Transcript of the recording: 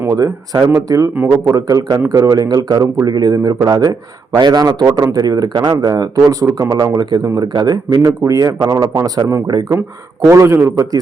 போது சருமத்தில் முகப்பொருட்கள், கண் கருவளையங்கள், கரும்புள்ளிகள் எதுவும் ஏற்படாது. வயதான தோற்றம் தெரிவதற்கான அந்த தோல் சுருக்கமெல்லாம் உங்களுக்கு எதுவும் இருக்காது. மின்னக்கூடிய பளபளப்பான சருமம் கிடைக்கும். கோலோஜன் உற்பத்தி.